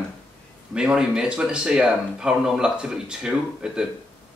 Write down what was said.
Me and one of my mates went to see Paranormal Activity 2 at the